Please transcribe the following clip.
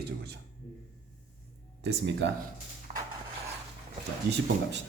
그죠? 됐습니까? 자, 20번 갑시다.